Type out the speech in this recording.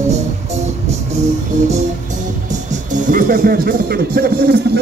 Esse é o projeto.